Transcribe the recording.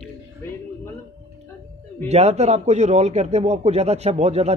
ज़्यादातर आपको जो रोल करते हैं वो आपको ज़्यादा अच्छा, बहुत ज़्यादा।